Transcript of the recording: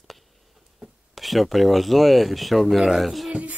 Все привозное и все умирает.